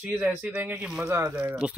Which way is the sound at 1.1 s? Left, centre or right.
Right.